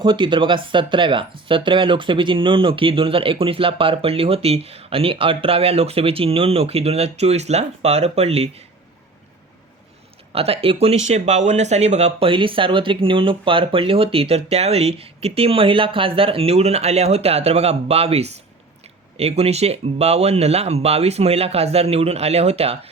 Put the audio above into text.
होती? तर बघा, 17व्या लोकसभेची निवडणूक ही 2019ला पार पडली होती आणि 18व्या लोकसभेची निवडणूक ही 2024ला पार पडली. आता 1952 साली बघा पहिली सार्वत्रिक निवडणूक पार पडली होती, तर त्यावेळी किती महिला खासदार निवडून आल्या होत्या? तर बघा, 22. 1952ला 22 महिला खासदार निवडून आल्या होत्या.